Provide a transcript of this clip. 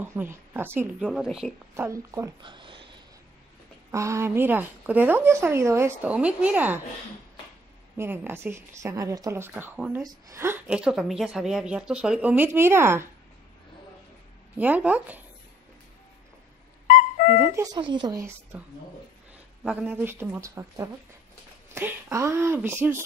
Miren, así yo lo dejé tal cual. Ay, mira, ¿de dónde ha salido esto? Umit, mira. Miren, así se han abierto los cajones. ¡Ah! Esto también ya se había abierto solo. Umit, mira. ¿Ya el back? ¿Y dónde ha salido esto? Bak ne düştü mutfakta bak. Ah, bizim.